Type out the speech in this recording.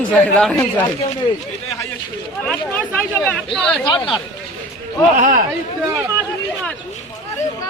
দারুণ সাইজ।